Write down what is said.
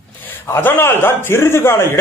அதனால் தான் சிறிது கால.